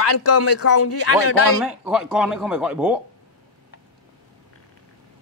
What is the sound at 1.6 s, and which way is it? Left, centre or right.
Speech, centre.